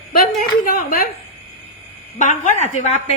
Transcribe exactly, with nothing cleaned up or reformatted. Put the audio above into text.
เบิ้งแน่พี่น้องเบิ้ง บางคนอาจจะว่าเป็น